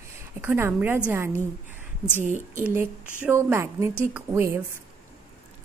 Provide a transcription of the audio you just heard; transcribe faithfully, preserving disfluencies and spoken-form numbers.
এখন আমরা জানি যে ইলেকট্রোম্যাগনেটিক ওয়েভ।